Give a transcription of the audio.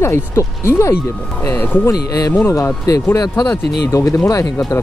ない人以外でも、ここに、物があって、これは直ちにどけてもらえへんかったら。